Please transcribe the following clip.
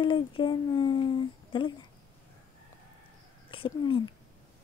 Tulog ka na. Tulog na. Sleep na yan.